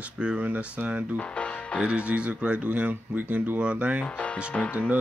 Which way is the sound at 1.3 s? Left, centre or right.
Left.